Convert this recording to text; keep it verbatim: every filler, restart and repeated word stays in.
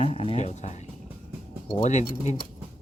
อันเนี้ย เกี่ยวสาย โหนี่นี่